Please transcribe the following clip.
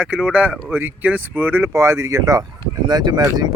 ട്രാക്കിലൂടെ ഒരിക്കലും സ്പീഡിൽ പോകാതിരിക്കട്ടോ. എന്താ വെച്ചാൽ മെർജിങ്.